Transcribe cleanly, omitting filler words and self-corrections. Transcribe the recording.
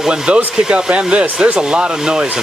When those kick up and this, there's a lot of noise in